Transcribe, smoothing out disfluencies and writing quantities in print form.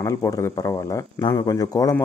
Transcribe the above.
மணல் போடுறது பரவாயில்ல. நாங்கள் கொஞ்சம் கோலமாக.